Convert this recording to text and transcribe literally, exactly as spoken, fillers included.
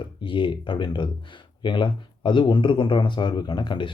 ஏ அப்படின்றது, ஓகேங்களா? அது ஒன்றுக்கொன்றான சார்புக்கான கண்டிஷன்.